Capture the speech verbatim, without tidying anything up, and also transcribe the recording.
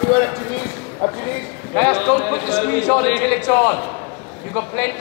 Up to your knees, up to your knees. Guys, don't put the squeeze on until it's on. You've got plenty.